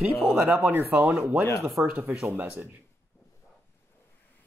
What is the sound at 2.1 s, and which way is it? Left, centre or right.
Speech, centre.